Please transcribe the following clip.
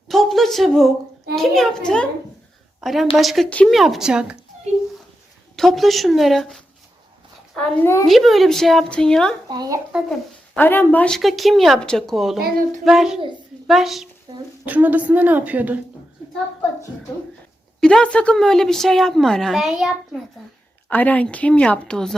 Topla çabuk. Ben Kim yaptı? Aren, başka kim yapacak? Topla şunları. Anne. Niye böyle bir şey yaptın ya? Ben yapmadım. Aren, başka kim yapacak oğlum? Ben oturma Ver. odasında. Ver. Oturma odasında ne yapıyordun? Kitap bakıyordum. Bir daha sakın böyle bir şey yapma Aren. Ben yapmadım. Aren, kim yaptı o zaman?